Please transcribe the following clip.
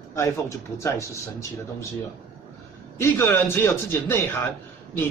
，iPhone 就不再是神奇的东西了。一个人只有自己的内涵，你。